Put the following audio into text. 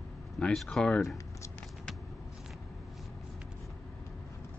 Nice card.